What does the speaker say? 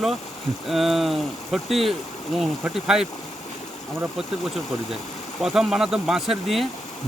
45 আমরা প্রত্যেক বছর করে যাই। প্রথম বানাতাম বাঁশের দিয়ে।